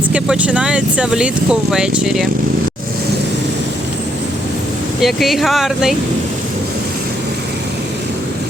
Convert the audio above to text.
Починається влітку ввечері. Який гарний.